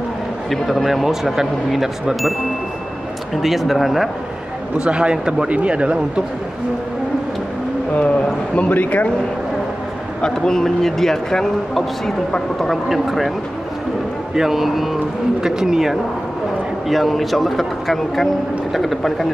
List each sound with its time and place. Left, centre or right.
0.5 s a man's voice: centre
1.0 s speech: centre
3.3 s a man's voice: centre
4.7 s a man's voice: right
8.0 s a man's voice: left
10.2 s a man's voice: centre
14.3 s a man's voice: centre